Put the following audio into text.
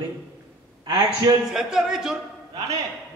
Action. Center Jur. Rane.